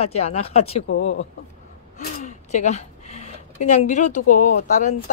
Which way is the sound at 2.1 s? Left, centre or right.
Left.